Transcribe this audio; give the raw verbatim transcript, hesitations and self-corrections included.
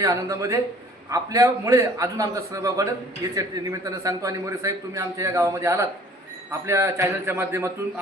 आनंदामध्ये आपल्यामुळे अजून आमचा सहभाग वाढेल याच्या निमित्तानं सांगतो. आणि मोरे साहेब, तुम्ही आमच्या या गावामध्ये आलात, आपल्या चॅनलच्या माध्यमातून.